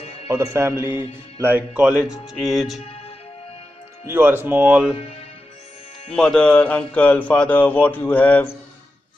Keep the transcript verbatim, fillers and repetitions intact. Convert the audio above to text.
of the family, like college age, you are small, mother, uncle, father, what you have.